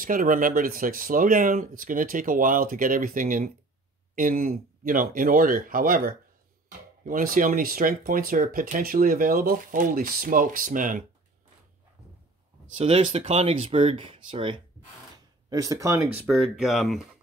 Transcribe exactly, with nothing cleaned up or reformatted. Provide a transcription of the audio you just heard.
Just got to remember, it's like, slow down. It's going to take a while to get everything in, in, you know, in order. However, you want to see how many strength points are potentially available? Holy smokes, man. So there's the Königsberg, sorry. There's the Königsberg um,